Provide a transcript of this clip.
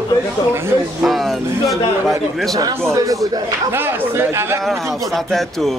And by the grace of God, Nigeria have started to.